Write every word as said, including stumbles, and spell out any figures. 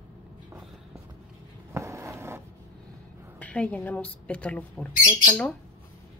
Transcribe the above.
Rellenamos pétalo por pétalo.